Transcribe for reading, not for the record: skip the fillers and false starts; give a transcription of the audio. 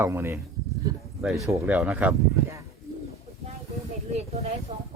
มื้อนี้ ได้โชคแล้วนะครับ จ้ะ คุณยายได้เลขตัวใดสอง